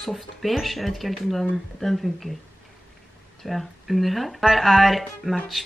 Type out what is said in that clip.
Soft beige, jeg vet ikke helt om den funker, tror jeg. Under her. Her er Match.